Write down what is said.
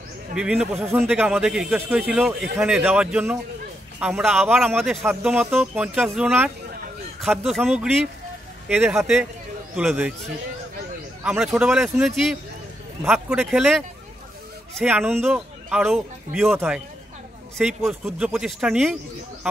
বিভিন্ন প্রশাসন থেকে আমাদেরকে রিকোয়েস্ট করেছিল এখানে দেওয়ার জন্য। আমরা আবার আমাদের সাধ্যমতো 50 জনার খাদ্য সামগ্রী এদের হাতে তুলে দিয়েছি। আমরা ছোটোবেলায় শুনেছি ভাগ করে খেলে সেই আনন্দ আরও বৃহৎ হয়। সেই ক্ষুদ্র প্রচেষ্টা নিয়েই।